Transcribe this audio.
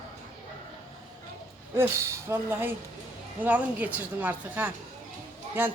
Öf vallahi bunalım geçirdim artık ha. Yani.